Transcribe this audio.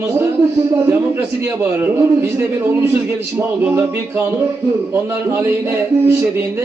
Demokrasi diye bağırırlar. Bizde bir olumsuz gelişme olduğunda, bir kanun onların aleyhine işlediğinde.